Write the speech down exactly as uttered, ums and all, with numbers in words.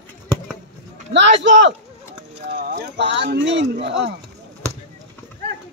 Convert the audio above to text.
Nice ball. Panin.